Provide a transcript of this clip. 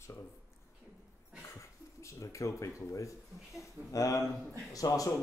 sort of kill people with. So I sort of